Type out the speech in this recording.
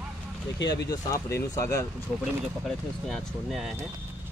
देखिए अभी जो सांप रेणु सागर झोपड़े में जो पकड़े थे उसको यहाँ छोड़ने आए हैं।